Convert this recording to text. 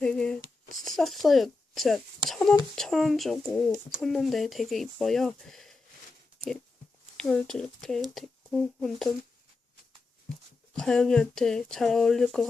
되게 쌌어요. 제가 1,000원 주고 샀는데 되게 이뻐요. 이게 이렇게 됐고 완전 가영이한테 잘 어울릴 것.